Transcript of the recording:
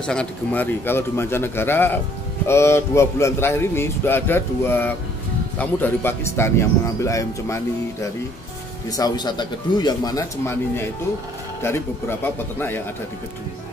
Sangat digemari. Kalau di mancanegara, 2 bulan terakhir ini sudah ada 2 tamu dari Pakistan yang mengambil ayam cemani dari desa wisata Kedu, yang mana cemaninya itu dari beberapa peternak yang ada di Kedu.